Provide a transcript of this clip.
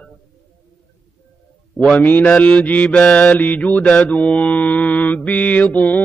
وَمِنَ الْجِبَالِ جُدَدٌ بِيضٌ.